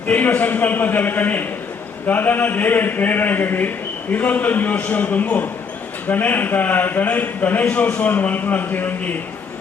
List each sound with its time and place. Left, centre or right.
0.1 s a man's voice: left